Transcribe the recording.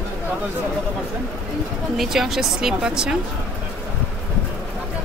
নিচে অংশে স্লিপ পাচ্ছেন।